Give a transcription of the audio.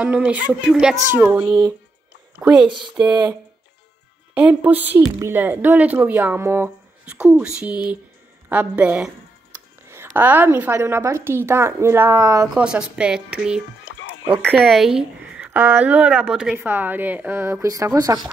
Hanno messo più reazioni. Queste. È impossibile. Dove le troviamo? Scusi. Vabbè. Ah, mi fare una partita nella cosa spettri. Ok? Allora potrei fare questa cosa.